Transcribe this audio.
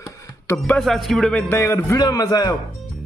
तो बस आज की वीडियो में इतना ही। अगर वीडियो में मजा आया हो।